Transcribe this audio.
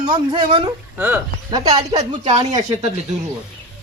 નામ છે એવાનું. હા. નકે આજકાલ હું ચાણી આ ખેતર લીધું હોત.